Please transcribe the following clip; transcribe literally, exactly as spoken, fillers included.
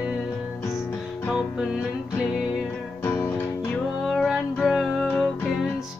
Open and clear, your unbroken.